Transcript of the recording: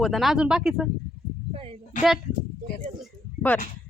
आणि अजून बाकीचं बॅट. बर.